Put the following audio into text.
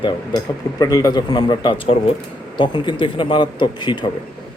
দেখো ফুট প্যাডেলটা যখন আমরা টাচ করব তখন কিন্তু এখানে মারাত্মক হিট হবে।